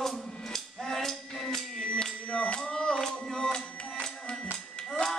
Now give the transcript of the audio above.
And if you need me to hold your hand,